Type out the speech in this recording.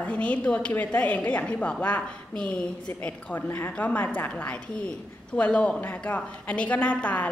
ทีนี้ตัว curator เองก็อย่างที่บอกว่ามี 11 คนนะคะก็มาจากหลายที่ทั่วโลกนะคะก็อันนี้ก็หน้าตา